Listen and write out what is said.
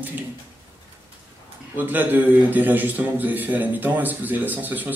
Feeling. Au-delà des réajustements que vous avez fait à la mi-temps, est-ce que vous avez la sensation?